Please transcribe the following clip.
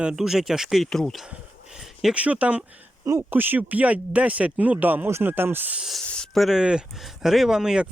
Дуже тяжкий труд. Якщо там, ну, кущів 5-10, ну да, можна там з переривами, як.